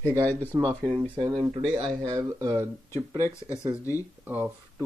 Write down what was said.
Hey guys, this is Mafia 97 and today I have a Chiprex SSD of